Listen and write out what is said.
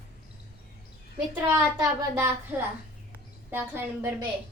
મિત્રો, આ હતા આપણા દાખલા, દાખલા નંબર 2.